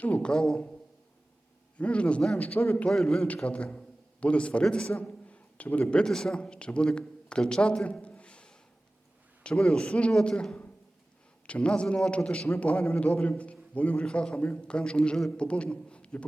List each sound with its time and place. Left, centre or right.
0.0 s a man's voice: left
1.8 s a man's voice: left
2.9 s a man's voice: centre
3.2 s a man's voice: left
5.8 s a man's voice: centre
11.4 s a man's voice: left